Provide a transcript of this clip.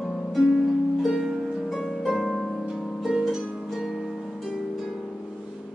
(no speech)